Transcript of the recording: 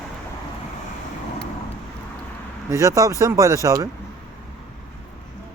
Necat abi sen paylaş abi.